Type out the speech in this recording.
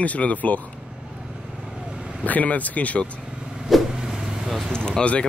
In de vlog. We beginnen met een screenshot. Ja, is goed, man. Anders denken